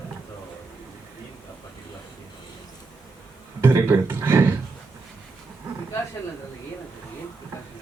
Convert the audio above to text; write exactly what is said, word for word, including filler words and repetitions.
So ಏನು particular? Director ಹೇಳ್ತಾರೆ. Precaution ಅಂದ್ರಲ್ಲ, ಏನಂದ್ರೆ ಏನು ಪ್ರಿಕಾಷನ್?